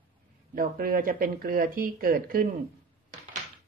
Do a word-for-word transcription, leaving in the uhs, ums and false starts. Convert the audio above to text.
ดอกเกลือจะเป็นเกลือที่เกิดขึ้น